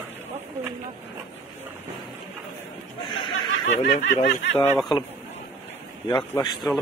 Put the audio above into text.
Bak koyunlar. Şöyle birazcık daha bakalım. Yaklaştıralım.